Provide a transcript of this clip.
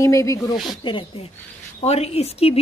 में भी ग्रो करते रहते हैं। और इसकी भी।